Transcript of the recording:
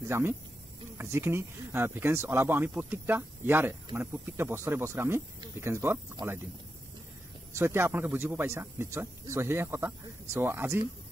যে আমি যিখিনি ভেকেঞ্চি ওলাব, আমি প্ৰত্যেকটা ইয়াৰে, মানে প্ৰত্যেকটা বছৰে বছৰে আমি ভেকেঞ্চিবোৰ ওলাই দিম। চ' এতিয়া আপোনালোকে বুজিব পাইছা নিশ্চয়। চ' সেয়ে কথা। চ' আজি।